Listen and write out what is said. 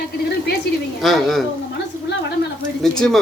கிட்ட பேசிடுவீங்க. உங்க மனசு ஃபுல்லா வடை மேல போயிடுச்சு. நிச்சயமா.